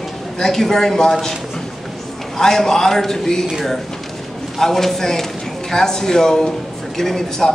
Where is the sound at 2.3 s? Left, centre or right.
Centre.